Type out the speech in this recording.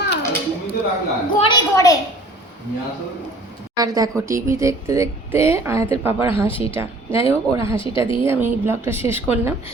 ঘরে ঘরে। আর দেখো টিভি দেখতে দেখতে আয়াতের পাপার হাসিটা, যাই হোক ওর হাসিটা দিয়ে আমি এই ব্লগটা শেষ করলাম।